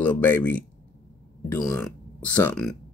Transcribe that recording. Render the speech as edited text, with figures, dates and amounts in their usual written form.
Lil Baby doing something.